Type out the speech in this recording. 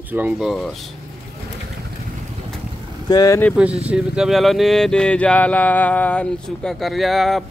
Sulang bos. Oke, ini posisi kita berjalan nih di Jalan Sukakarya,